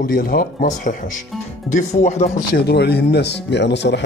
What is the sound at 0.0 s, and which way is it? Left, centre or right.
Speech, left.